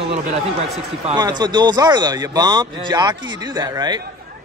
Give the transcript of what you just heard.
A little bit. I think we're at 65. Well, that's what duels are, though. You bump, you jockey, you do that, right?